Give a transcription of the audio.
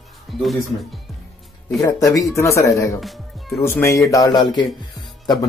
दूध इसमें, दिख रहा है, तभी इतना सा रह जाएगा। फिर उसमें ये डाल डाल के तब।